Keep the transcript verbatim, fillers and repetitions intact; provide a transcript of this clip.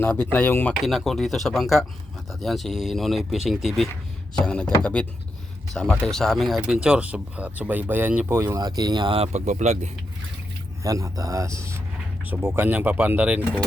Nabit na yung makina ko dito sa bangka. At, at yan si Nonoy Fishing T V. Siya ang nagkakabit. Sama kayo sa aming adventure sub- at subaybayan niyo po yung aking uh, pagbablog. Yan, at uh, subukan niyang papaandarin kung